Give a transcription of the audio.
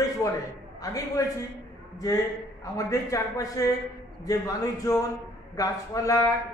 বলে আগেই বলেছি যে আমাদের চারপাশে যে মানুষজন, গাছপালা,